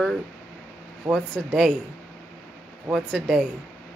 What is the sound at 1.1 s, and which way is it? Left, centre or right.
Speech, right.